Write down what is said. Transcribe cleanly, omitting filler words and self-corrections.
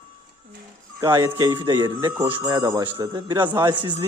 Gayet keyfi de yerinde, koşmaya da başladı. Biraz halsizliği.